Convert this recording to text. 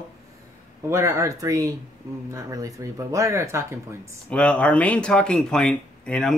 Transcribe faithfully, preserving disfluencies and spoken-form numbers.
What are our three, not really three, but what are our talking points? Well, our main talking point, and I'm